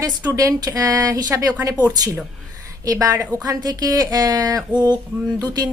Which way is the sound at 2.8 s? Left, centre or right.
Right.